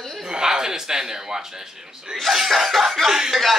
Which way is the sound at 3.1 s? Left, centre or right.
Centre.